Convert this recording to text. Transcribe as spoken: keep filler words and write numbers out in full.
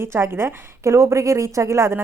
Reach ಆಗಿದೆ, ಕೆಲವೊಬ್ಬರಿಗೆ reach ಆಗಿಲ್ಲ. ಅದನ್ನು.